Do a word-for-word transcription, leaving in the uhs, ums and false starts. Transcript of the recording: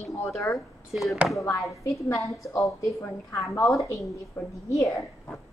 In order to provide fitment of different car mode in different year.